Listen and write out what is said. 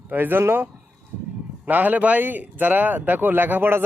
তো এই জন্য না হলে ভাই যারা দেখো লেখাপড়া।